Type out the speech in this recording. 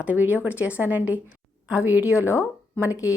Video ఒకటి చేశానండి. ఆ వీడియోలో మనకి.